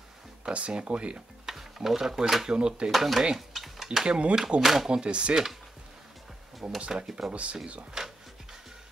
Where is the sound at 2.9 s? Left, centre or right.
Centre.